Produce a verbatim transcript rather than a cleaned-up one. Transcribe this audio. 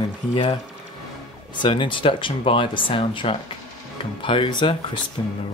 In here. So an introduction by the soundtrack composer, Crispin.